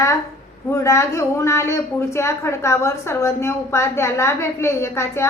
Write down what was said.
हुरडा घेऊन आले. पुढच्या खडकावर सर्वज्ञ उपाध्याला भेटले. एकाच्या.